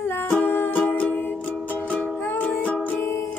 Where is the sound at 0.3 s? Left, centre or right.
Left.